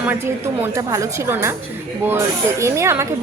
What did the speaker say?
আমার যেহেতু মনটা ভালো ছিল না, তো এনে আমাকে।